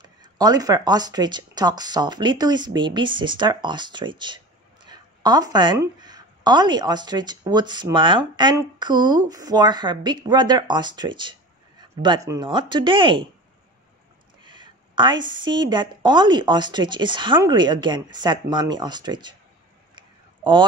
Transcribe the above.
Oliver Ostrich talked softly to his baby sister Ostrich. Often, Ollie Ostrich would smile and coo for her big brother Ostrich. But not today. "I see that Ollie Ostrich is hungry again," said Mommy Ostrich.